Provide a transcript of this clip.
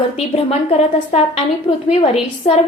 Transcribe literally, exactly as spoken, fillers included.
वरती भ्रमण करत असतात आणि पृथ्वीवरील सर्व.